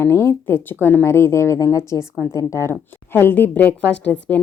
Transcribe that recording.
అని తెచ్చుకొని మరీ ఇదే విధంగా చేసుకొని తింటారు. Healthy breakfast recipe.